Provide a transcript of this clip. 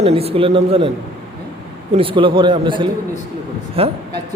জানেন স্কুলের নাম জানেন? কোন স্কুলে পড়ে আপনার ছেলে? স্কুলে পড়েছে। হ্যাঁ।